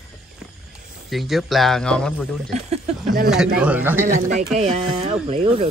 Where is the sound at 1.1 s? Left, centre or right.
Centre.